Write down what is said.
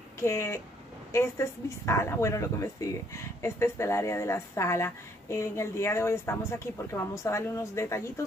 Que esta es mi sala, bueno, lo que me sigue, este es el área de la sala. En el día de hoy estamos aquí porque vamos a darle unos detallitos.